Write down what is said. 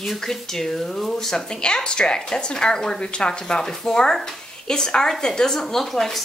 You could do something abstract. That's an art word we've talked about before. It's art that doesn't look like